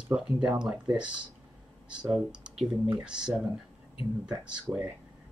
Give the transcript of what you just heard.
Blocking down like this, so giving me a 7 in that square.